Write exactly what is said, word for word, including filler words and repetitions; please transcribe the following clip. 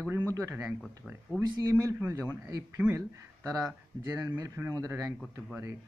ক্যাটাগরির মধ্যেও একটা র্যাঙ্ক করতে পারে। OBC A male female, যেমন এই ফিমেল তারা জেনারেল মেল ফিমেলের মধ্যে একটা র্যাঙ্ক করতে পারে।